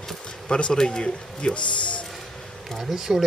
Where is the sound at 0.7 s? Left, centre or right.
Left.